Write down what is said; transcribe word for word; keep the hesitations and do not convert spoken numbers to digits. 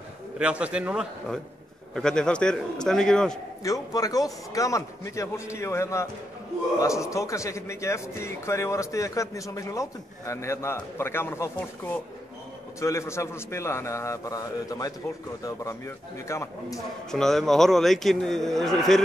Rjátlast inn núna. Já, en hvernig fannst þér stemningin, Jóhannes? Jú, bara góð, gaman, mikið af fólki og hérna, maður svo sem tók kannski ekkert mikið eftir hverju voru að styðja hvern í svona miklum látum, en hérna, bara gaman að fá fólk og, og tvö lið frá Selfossi að spila, þannig að það er bara auðvitað mætir fólk og þetta var bara mjög, mjög gaman. Svona þegar maður horfir á leikinn eins og í fyrri.